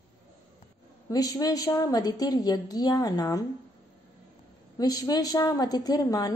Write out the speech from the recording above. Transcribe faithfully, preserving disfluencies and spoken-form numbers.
विश्वेषामदितिर्यज्ञियानां विश्वेषामतिथिर्मानुषाणाम्।